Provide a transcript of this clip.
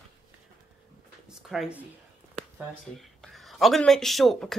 It's crazy. Thirsty. I'm going to make it short because.